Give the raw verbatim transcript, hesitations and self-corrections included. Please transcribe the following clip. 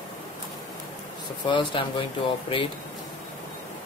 So first I'm going to operate.